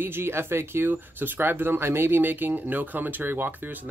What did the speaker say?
VGFAQ, subscribe to them. I may be making no commentary walkthroughs, and